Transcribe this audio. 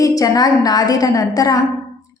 ಚೆನ್ನಾಗಿ ನಾದಿದ ನಂತರ.